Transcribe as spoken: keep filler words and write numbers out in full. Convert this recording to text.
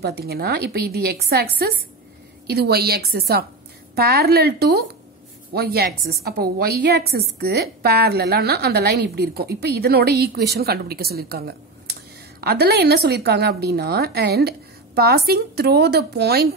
பாத்தீங்கன்னா இப்போ இது எக்ஸ் ஆக்சிஸ், இது Y ஆக்சிஸா, parallel to Y axis. அப்போ ஒய் ஆக்சிஸ்க்கு பேரலலானா அந்த லைன் இப்படி இருக்கும். இப்போ இதனோட ஈக்குவேஷன் கண்டுபிடிக்க சொல்லியிருக்காங்க. அதில் என்ன சொல்லியிருக்காங்க அப்படின்னா, and passing through the point.